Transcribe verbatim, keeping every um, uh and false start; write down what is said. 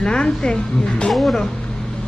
Adelante, es duro.